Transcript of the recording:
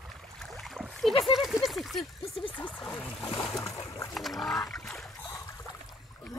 بس بس بس بس بس بس.